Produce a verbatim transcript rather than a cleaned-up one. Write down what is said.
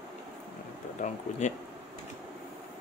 Untuk daun kunyit.